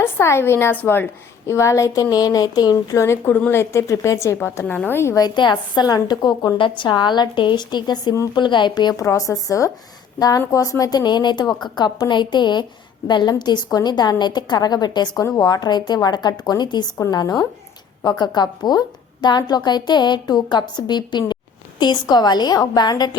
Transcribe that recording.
Sai Veena's world. ఇవాళ అయితే నేనైతే ఇంట్లోనే కుడుములు అయితే ప్రిపేర్ చేయబోతున్నాను. ఇవైతే అస్సలు అంటుకోకుండా చాలా టేస్టీగా సింపుల్గా అయిపోయే ప్రాసెస్. దానికోసం అయితే నేనైతే ఒక కప్పునైతే బెల్లం తీసుకొని దాన్ని అయితే కరగబెట్టేసుకొని వాటర్ అయితే వడకట్టుకొని తీసుకున్నాను ఒక కప్పు. దాంట్లోకైతే 2 కప్స్ బియ్య పిండి తీసుకోవాలి. ఒక బ్యాండెట్.